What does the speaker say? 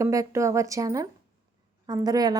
Welcome back to our channel. అందరూ ఎలా